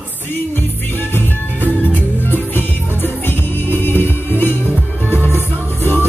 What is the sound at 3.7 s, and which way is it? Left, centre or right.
Music, left.